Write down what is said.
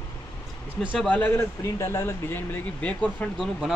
इसमें सब अलग अलग प्रिंट, अलग अलग डिजाइन मिलेगी। बैक और फ्रंट दोनों बना।